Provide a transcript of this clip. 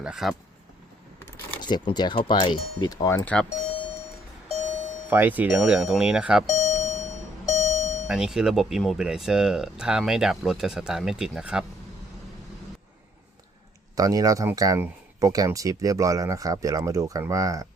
นะครับ เสียบกุญแจเข้าไปบิด on ครับ ไฟสีเหลืองๆตรงนี้นะครับ อันนี้คือระบบ immobilizer ถ้าไม่ดับรถจะสตาร์ทไม่ติดนะครับ ตอนนี้เราทำการโปรแกรมชิปเรียบร้อยแล้วนะครับ เดี๋ยวเรามาดูกันว่า